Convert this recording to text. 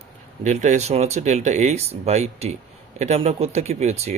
Delta S সমান হচ্ছে delta H by T. এটা আমরা কোত্থেকে পেয়েছি?